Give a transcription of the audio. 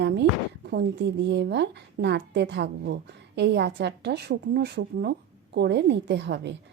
আমি খুন্তি দিয়ে এবার নাড়তে থাকবো। এই আচারটা শুকনো শুকনো করে নিতে হবে।